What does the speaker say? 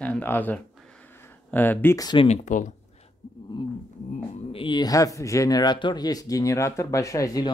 And other. Big swimming pool. You have generator, есть генератор, большая зеленая.